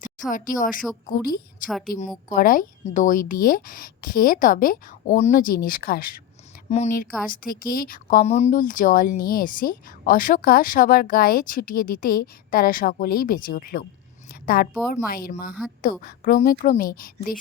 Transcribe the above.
ছটি অশোক কুড়ি, ছটি মুখ কড়াই দই দিয়ে খেয়ে তবে অন্য জিনিস খাস। মুনির কাছ থেকে কমণ্ডল জল নিয়ে এসে অশোকা সবার গায়ে ছিটিয়ে দিতে তারা সকলেই বেঁচে উঠল। তারপর মায়ের মাহাত্ম্য ক্রমে ক্রমে দেশ।